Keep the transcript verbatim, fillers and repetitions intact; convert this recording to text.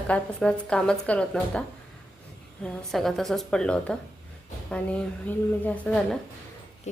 सकाळपासूनच कामच करत नव्हता, अं, सगळं तसंच पडलं होतं. आणि मेन म्हणजे असं झालं.